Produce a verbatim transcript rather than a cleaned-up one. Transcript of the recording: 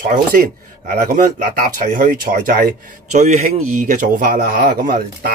裁好先，嗱嗱咁樣嗱搭齊去裁就係最輕易嘅做法啦吓，咁啊搭。